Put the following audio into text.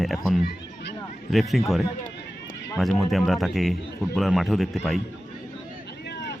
এখন রেফারিং করে, মাঝে মধ্যে আমরা তাকে ফুটবলের মাঠেও দেখতে পাই।